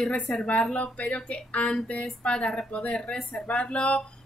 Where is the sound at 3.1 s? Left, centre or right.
Centre.